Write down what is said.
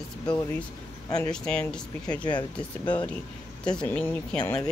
Disabilities. Understand, just because you have a disability doesn't mean you can't live.